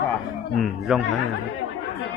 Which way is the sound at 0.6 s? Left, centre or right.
Centre.